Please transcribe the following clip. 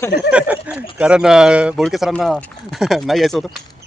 कारण बोडके सरांना नाही यायचं होतं.